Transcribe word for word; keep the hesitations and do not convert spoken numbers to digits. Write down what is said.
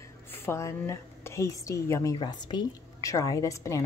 Fun, tasty, yummy recipe. Try this banana.